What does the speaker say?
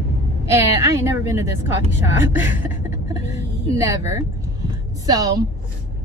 And I ain't never been to this coffee shop. Never. So.